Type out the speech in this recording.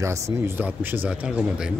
Mirasının %60'ı zaten Roma'daymış.